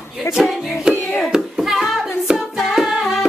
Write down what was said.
Your tenure here happened so fast.